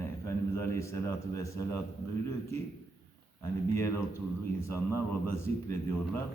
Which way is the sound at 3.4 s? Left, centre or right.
Centre.